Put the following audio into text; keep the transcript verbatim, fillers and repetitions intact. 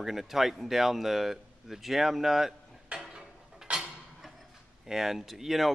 We're gonna tighten down the, the jam nut. And you know,